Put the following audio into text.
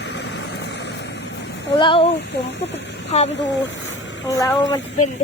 ของเราผมก็จะพามาดูของเรามันจะเป็น